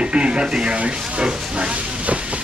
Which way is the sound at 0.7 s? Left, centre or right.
Right.